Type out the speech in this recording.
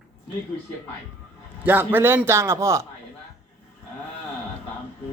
นี่คือเชียงใหม่ อยากไปเล่นจังอ่ะพ่อ ใหม่เห็นไหม ตามภู